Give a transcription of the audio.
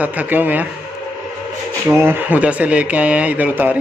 थके हुए हैं, क्यों उधर से लेके आए हैं, इधर उतारे।